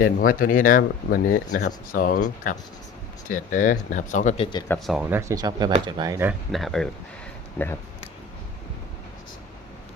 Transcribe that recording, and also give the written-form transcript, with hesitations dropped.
ด่นผมว่าตัวนี้นะวันนี้นะครับ2กับ7เด้อนะครับ2กับ7 7กับ2นะชื่นชอบแค่ใบจดไว้นะครับเออ นะครับ